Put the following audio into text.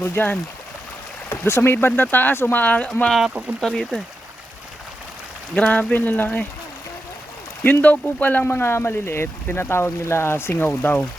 Diyan. Doon sa may banda taas, papunta rito eh. Grabe lalaki. Yun daw po palang mga maliliit, tinatawag nila singaw daw.